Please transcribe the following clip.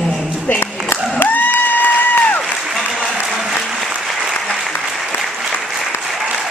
Thank you. Couple last questions.